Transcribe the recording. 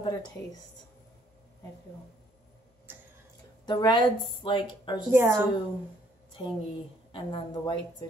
Better taste, I feel. The reds like are just too tangy, and then the whites are